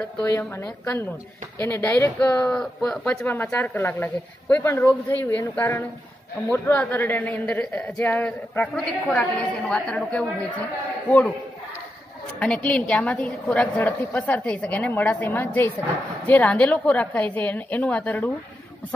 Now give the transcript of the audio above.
તોયમ અને કંદમૂળ. એને ડાયરેક્ટ પચવામાં 4 કલાક લાગે. કોઈ પણ રોગ થયું એનું કારણ મોટું આંતરડાની અંદર જે આ પ્રાકૃતિક ખોરાક લે છે એનું આંતરડું કેવું હોય છે? પોળું અને ક્લીન, કે આમાંથી ખોરાક ઝડપથી પસાર થઈ શકે અને મળાશયમાં જઈ શકે. જે રાંધેલો ખોરાક ખાય છે એનું આંતરડું.